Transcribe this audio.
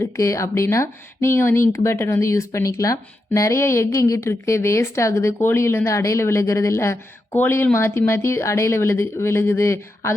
இருக்குது அப்படின்னா நீங்கள் வந்து இன்குபேட்டர் வந்து யூஸ் பண்ணிக்கலாம். நிறைய எக் எங்கிட்டு இருக்குது, வேஸ்ட் ஆகுது, கோழிகள் வந்து அடையில் விழுகிறது இல்லை, கோழிகள் மாற்றி மாற்றி அடையில் விழுகுது. அதை.